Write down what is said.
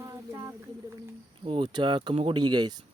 ഓ, ചാക്കമ്മ കുടുങ്ങി ഗൈസ്.